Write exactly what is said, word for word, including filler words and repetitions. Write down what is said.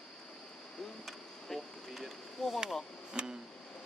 អឺពោះទៀត ពោះបងឡោះ។ អឺ។